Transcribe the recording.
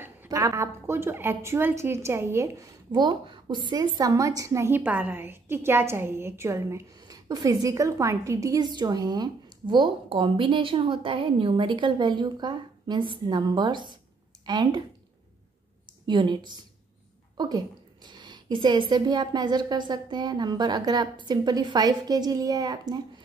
पर आपको जो एक्चुअल चीज़ चाहिए वो उससे समझ नहीं पा रहा है कि क्या चाहिए एक्चुअल में। तो फिजिकल क्वांटिटीज़ जो हैं वो कॉम्बिनेशन होता है न्यूमेरिकल वैल्यू का, means numbers and units. Okay, इसे ऐसे भी आप मेज़र कर सकते हैं। नंबर अगर आप सिंपली 5 kg लिया है आपने।